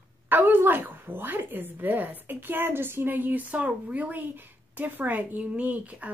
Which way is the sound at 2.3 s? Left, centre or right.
Right.